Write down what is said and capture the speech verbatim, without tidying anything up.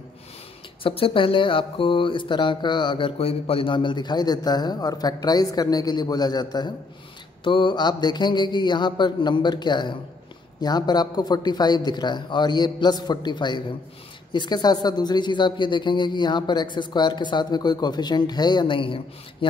सबसे पहले आपको इस तरह का अगर कोई भी पॉलिनॉमियल दिखाई देता है और फैक्टराइज करने के लिए बोला जाता है तो आप देखेंगे कि यहाँ पर नंबर क्या है। यहाँ पर आपको पैंतालीस दिख रहा है और ये प्लस पैंतालीस है। इसके साथ साथ दूसरी चीज़ आप ये देखेंगे कि यहाँ पर एक्स स्क्वायर के साथ में कोई कोफिशिएंट है या नहीं है।